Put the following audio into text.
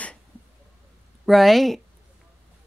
Right?